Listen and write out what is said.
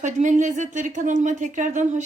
Fadime'nin Lezzetleri kanalıma tekrardan hoş